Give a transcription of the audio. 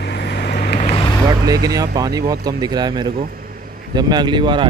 But लेकिन यहाँ पानी बहुत कम दिख रहा है मेरे को। जब मैं अगली बार आया।